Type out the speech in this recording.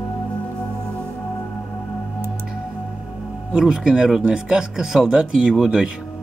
Русская народная сказка «Солдат и его дочь».